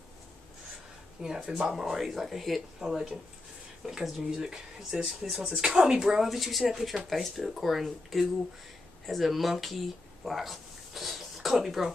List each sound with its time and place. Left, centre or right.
1.5 s speech: centre
1.9 s speech: centre
2.8 s speech: centre
6.2 s speech: centre